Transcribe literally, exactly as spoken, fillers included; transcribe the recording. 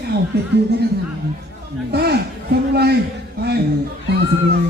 เอา เป็ดกูก็ไม่ทำครับ ต้าสมุไรไป เออตาสมุไร